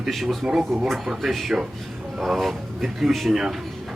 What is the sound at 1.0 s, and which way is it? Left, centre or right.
Speech, centre.